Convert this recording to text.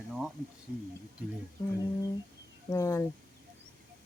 เนาะมันขี่อยู่ติเลย อืมแม่น